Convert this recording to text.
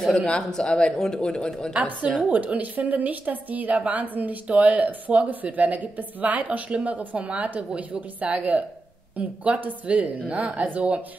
Fotografen zu arbeiten und, und, und. Absolut. Und ich finde nicht, dass die da wahnsinnig doll vorgeführt werden. Da gibt es weitaus schlimmere Formate, wo ich wirklich sage, um Gottes Willen. Ne? Also,